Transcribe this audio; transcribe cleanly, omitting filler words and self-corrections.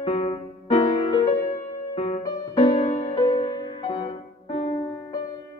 (no speech)